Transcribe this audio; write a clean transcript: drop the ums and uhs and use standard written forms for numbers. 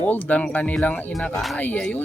Gold ang kanilang inakay. Ayun.